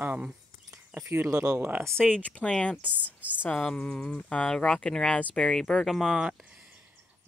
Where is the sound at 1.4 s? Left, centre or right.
Right.